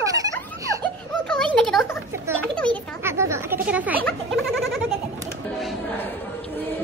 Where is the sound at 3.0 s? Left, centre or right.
Centre.